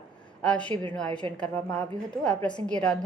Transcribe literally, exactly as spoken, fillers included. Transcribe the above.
આ શિબિરનું આયોજન કરવામાં આવ્યું હતું. આ પ્રસંગે રાંધણ.